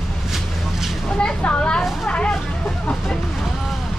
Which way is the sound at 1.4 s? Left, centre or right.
Left.